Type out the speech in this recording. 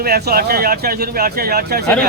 188, 88 રૂપિયા, 88, 88.